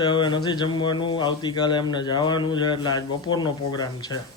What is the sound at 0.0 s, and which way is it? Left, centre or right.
Speech, centre.